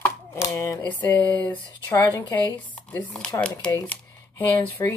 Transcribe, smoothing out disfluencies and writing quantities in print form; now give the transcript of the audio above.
And it says charging case. This is a charging case. Hands-free.